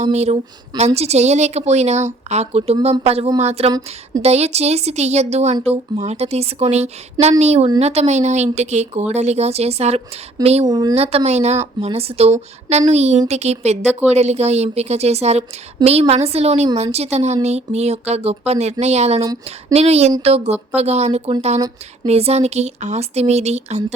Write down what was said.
మీరు మంచి చేయలేకపోయినా ఆ కుటుంబం పరువు మాత్రం దయచేసి తీయద్దు అంటూ మాట తీసుకొని నన్ను ఈ ఉన్నతమైన ఇంటికి కోడలిగా చేశారు. మీ ఉన్నతమైన మనసుతో నన్ను ఈ ఇంటికి పెద్ద కోడలిగా ఎంపిక చేశారు. మీ మనసులోని మంచితనాన్ని, మీ యొక్క గొప్ప నిర్ణయాలను నేను ఎంతో గొప్పగా అనుకుంటాను. నిజానికి ఆస్తి మీది అంత.